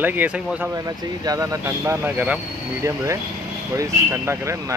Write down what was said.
हालांकि ऐसा ही मौसम रहना चाहिए, ज़्यादा ना ठंडा ना गर्म, मीडियम रहे, थोड़ी ठंडा करे।